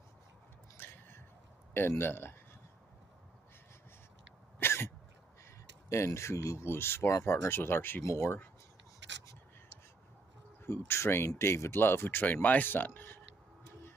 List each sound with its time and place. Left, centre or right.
0.7 s a sound: left
1.7 s speech: left
4.6 s cough: left
5.9 s speech: left
6.7 s speech: left
10.6 s speech: left